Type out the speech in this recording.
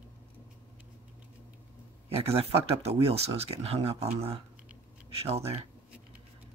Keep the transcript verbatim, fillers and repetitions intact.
Yeah, 'cause I fucked up the wheel, so it was getting hung up on the shell there.